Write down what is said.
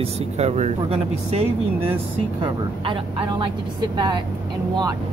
Seat cover. We're going to be saving this seat cover. I don't like to just sit back and watch.